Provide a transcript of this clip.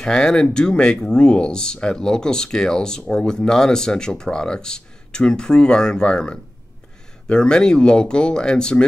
Can and do make rules at local scales or with nonessential products to improve our environment. There are many local and some